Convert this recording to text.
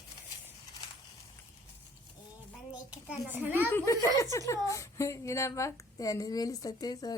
Ben de iki tane sana bunlar çıkıyor. Yine bak yani Melisa teyze.